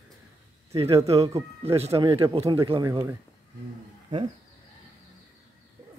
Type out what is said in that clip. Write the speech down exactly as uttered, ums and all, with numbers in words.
এটা তো খুব লেটেস্ট, আমি এটা প্রথম দেখলাম এভাবে। হ্যাঁ।